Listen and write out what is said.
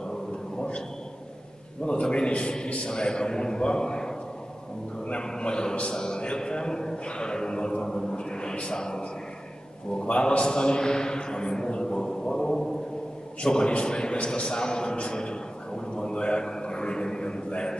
Most. Gondoltam, én is visszamegyek a múltba, amikor nem Magyarországon éltem, és arra gondoltam, hogy most egy olyan számot fogok választani, ami múltból való. Sokan ismerik ezt a számot, úgyhogy ha úgy gondolják, akkor a végén ugyanúgy lehet.